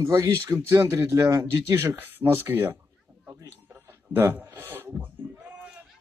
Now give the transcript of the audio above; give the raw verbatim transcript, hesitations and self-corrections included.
Онкологическом центре для детишек в Москве. Да.